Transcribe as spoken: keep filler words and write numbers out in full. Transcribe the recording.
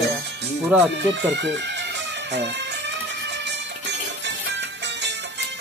पूरा चेक करके आया।